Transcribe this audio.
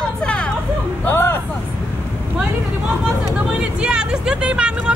मैले फेरि म बस्छु भने त मैले जे आदेश दियो त्यही मान्नुपर्छ।